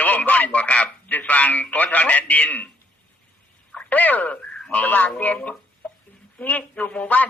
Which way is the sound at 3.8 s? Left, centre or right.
Left.